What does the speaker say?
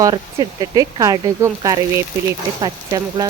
കുറച്ചെടുത്തിട്ട് കടുകും കറിവേപ്പിലിട്ട് പച്ചമുളക്.